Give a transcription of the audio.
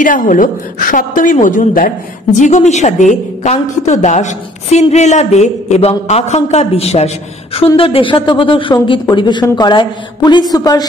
হল সপ্তমী মজুমদার, জিগমিশা দে, কাঙ্ক্ষিত দাস, সিন্ড্রেলা দে এবং আকাঙ্ক্ষা বিশ্বাস। সুন্দর দেশাত্মবোধক সঙ্গীত পরিবেশন করায় পুলিশ সুপার।